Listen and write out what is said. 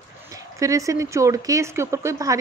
फिर इसे निचोड़ के इसके ऊपर कोई भारी